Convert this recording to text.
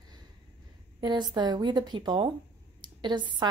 It is the We the People. It is